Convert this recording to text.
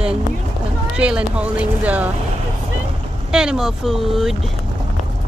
Jalen holding the animal food.